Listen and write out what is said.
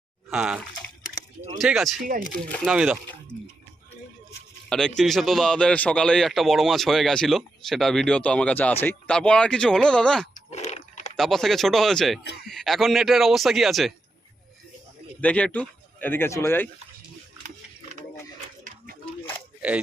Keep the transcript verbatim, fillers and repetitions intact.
হ্যাঁ, ঠিক আছে, নামিয়ে দাও। আর একত্রিশে তো দাদাদের সকালেই একটা বড় মাছ হয়ে গেছিল, সেটা ভিডিও তো আমার কাছে আছেই। তারপর আর কিছু হলো দাদা? তারপর থেকে ছোট হয়েছে। এখন নেটের অবস্থা কি আছে দেখি একটু এদিকে চলে যাই। এই।